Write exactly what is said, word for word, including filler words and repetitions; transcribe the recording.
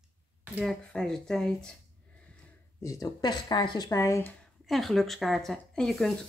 Werk, vrije tijd. Er zitten ook pechkaartjes bij en gelukskaarten. En je kunt